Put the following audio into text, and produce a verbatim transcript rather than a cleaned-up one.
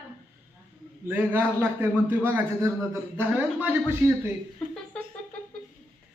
लय गार लागतंय म्हणतोय बघायच्या धरणं तर दहा वेळाच माझ्यापाशी येतोय.